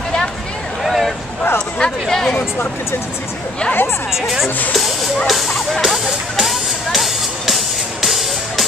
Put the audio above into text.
Good afternoon. Wow, the Happy day. Blue Moon Swap contingency's here. Yeah. Mostly chicks.